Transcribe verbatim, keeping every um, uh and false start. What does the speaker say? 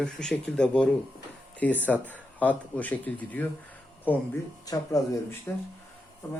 Şu şekilde boru tesisat hat o şekil gidiyor. Kombi çapraz vermişler. Ama